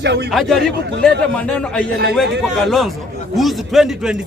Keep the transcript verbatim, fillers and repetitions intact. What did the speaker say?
Ajaribu kuleta maneno aieleweki kwa Kalonzo kuhusu twenty twenty.